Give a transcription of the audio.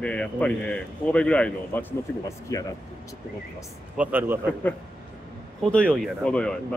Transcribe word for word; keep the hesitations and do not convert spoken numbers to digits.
ね、やっぱりね、神戸ぐらいの街の規模が好きやなってちょっと思ってます。わかるわかる。程よいやな。程よい。